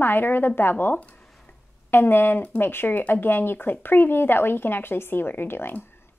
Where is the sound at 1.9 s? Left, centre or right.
Left.